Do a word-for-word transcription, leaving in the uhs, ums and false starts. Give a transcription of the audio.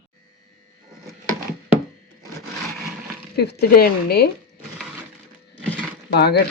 Fifth day అండి. బాగా.